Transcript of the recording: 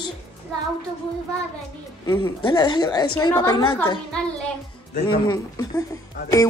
La autobús va a venir. Dale, deja eso ahí para No vamos a peinarte. Caminar lejos. Y